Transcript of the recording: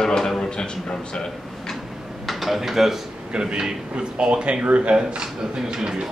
About that Rowtension drum set. I think that's going to be, with all kangaroo heads, that thing is going to be